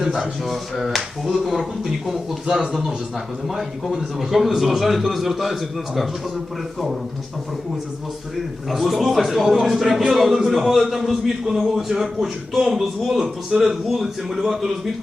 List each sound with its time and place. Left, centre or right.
0.0 s speech: centre
0.4 s a man's voice: centre
8.7 s a man's voice: centre